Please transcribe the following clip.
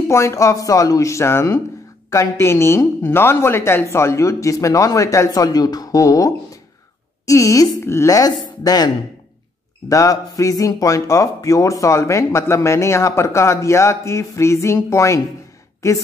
Point of solution containing non volatile solute, जिसमें non volatile solute हो, is less than the freezing point of pure solvent. मतलब मैंने यहां पर कहा दिया कि फ्रीजिंग पॉइंट किस